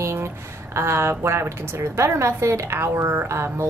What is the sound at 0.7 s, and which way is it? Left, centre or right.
Speech, right.